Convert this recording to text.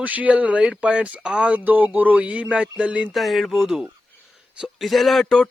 Crucial ride points ಆದೋ ಗುರು ಈ match ನಲ್ಲಿ ಅಂತ ಹೇಳ್ಬೋದು. ಸೊ ಇದೆಲ್ಲ.